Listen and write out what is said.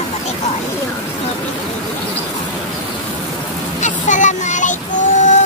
Assalamualaikum.